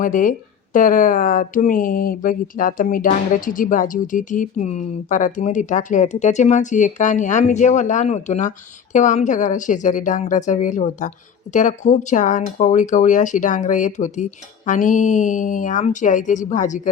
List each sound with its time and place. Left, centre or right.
0.0 s speech: left